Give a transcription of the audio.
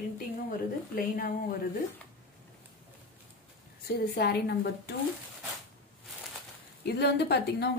பிரிண்டிங்கும் வருது, பிளெயினாகவும் வருது. ஸோ இது சாரீ நம்பர் 2. இதில் வந்து பார்த்தீங்கன்னா.